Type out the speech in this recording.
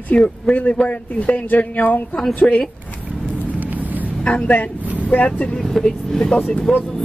If you really weren't in danger in your own country. And then we had to leave Greece because it wasn't.